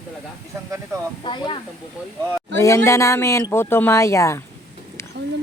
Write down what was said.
Isang ganito oh. Merienda namin, Puto Maya.